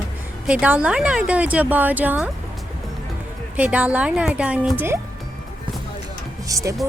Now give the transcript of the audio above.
Pedallar nerede acaba Can? Pedallar nerede anneciğim? İşte bu.